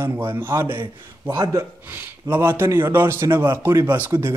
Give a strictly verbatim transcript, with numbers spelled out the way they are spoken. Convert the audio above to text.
Waay maxaa dhacay? Waa hadda labaatan iyo dhowr sano baa qori baa isku.